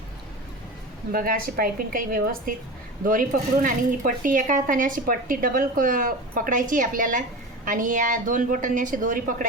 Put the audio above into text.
बघा, अशी पायपिंग काही व्यवस्थित दोरी पकडून आणि ही पट्टी एका हाताने अशी पट्टी डबल पकडायची आपल्याला आणि या दोन बोटांनी अशी दोरी पकडायची.